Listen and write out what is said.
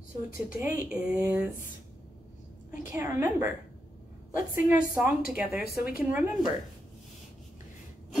So today is, I can't remember. Let's sing our song together so we can remember.